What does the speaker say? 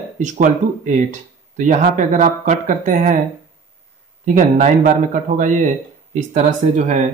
equal to 8। तो यहाँ पे अगर आप कट करते हैं, ठीक है, 9 बार में कट होगा ये, इस तरह से जो है।